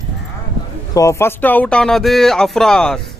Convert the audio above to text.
So first out ஆனது அஃப்ராஸ்.